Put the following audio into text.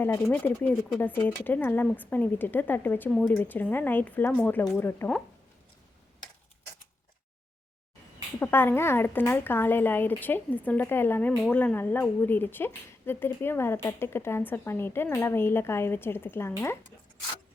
எல்லாத்தையுமே திருப்பியும் இது கூட சேர்த்துட்டு நல்லா மிக்ஸ் பண்ணி விட்டுட்டு தட்டு வச்சு மூடி வச்சுருங்க. நைட் ஃபுல்லாக மோரில் ஊறட்டும். இப்போ பாருங்கள், அடுத்த நாள் காலையில் ஆயிடுச்சு. இந்த சுண்டைக்காய் எல்லாமே மோரில் நல்லா ஊறிடுச்சு. இதை திருப்பியும் வேறு தட்டுக்கு ட்ரான்ஸ்ஃபர் பண்ணிவிட்டு நல்லா வெயிலில் காய வச்சு எடுத்துக்கலாங்க.